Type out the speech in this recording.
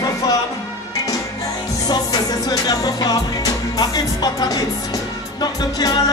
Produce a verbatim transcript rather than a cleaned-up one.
Perform. Success is when they perform. A hits back a hits. Nothing can.